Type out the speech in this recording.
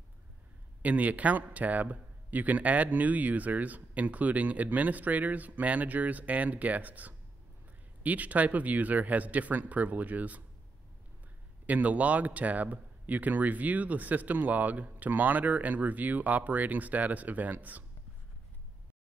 In the Account tab, you can add new users, including administrators, managers, and guests. Each type of user has different privileges. In the Log tab, you can review the system log to monitor and review operating status events.